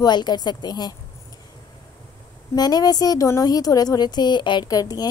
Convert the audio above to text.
Boil कर सकते हैं। मैंने वैसे दोनों ही थोड़े थोड़े से ऐड कर दिए।